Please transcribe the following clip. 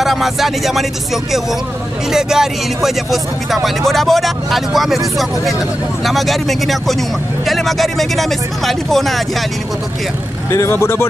Ramadhani, jamani, tusiongee uongo. Ile gari ilikuwa haijaforce kupita pale. Bodaboda alikuwa ameruhusiwa kupita na magari mengine yako nyuma. Yale magari mengine yamesimama alipoona ajali ilipotokea. Dereva bodaboda.